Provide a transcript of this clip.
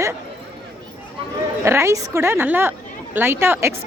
Rice கூட நல்லா லைட்டாக.